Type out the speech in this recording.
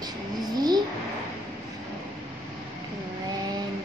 Cheesy. And